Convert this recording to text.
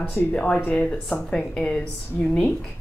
To the idea that something is unique.